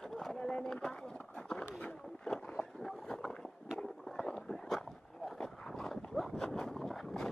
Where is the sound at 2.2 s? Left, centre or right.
Centre.